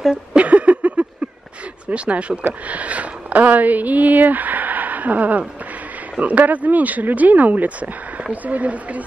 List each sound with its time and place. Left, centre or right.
0.3 s a sound: right
2.0 s speech: right
2.4 s speech: right